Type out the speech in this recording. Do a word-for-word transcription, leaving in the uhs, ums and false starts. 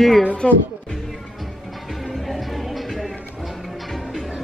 Yeah,